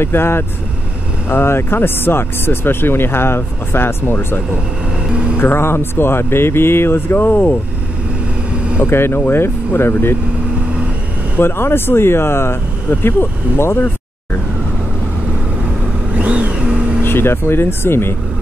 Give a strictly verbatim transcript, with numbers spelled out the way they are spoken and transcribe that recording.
Like that, uh, it kind of sucks, especially when you have a fast motorcycle. Grom Squad, baby, let's go. Okay, no wave, whatever, dude. But honestly, uh, the people, mother, she definitely didn't see me.